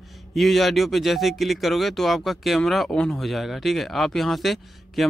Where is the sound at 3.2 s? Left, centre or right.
Centre.